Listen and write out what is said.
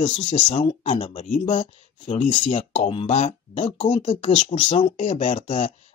Associação Ana Marimba, Felícia Comba, dá conta que a excursão é aberta.